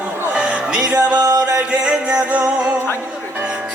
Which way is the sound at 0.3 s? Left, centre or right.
Centre.